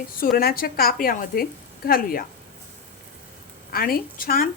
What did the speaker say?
सुरणाचे काप यामध्ये घालूया आणि छान.